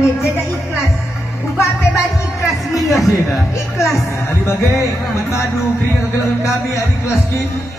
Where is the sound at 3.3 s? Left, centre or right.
Left.